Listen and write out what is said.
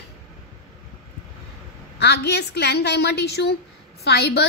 आगे sclerenchyma tissue, fibre.